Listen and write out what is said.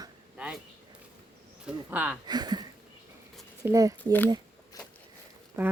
ได้ คือผ้า สิเลยเยี่ยมเลย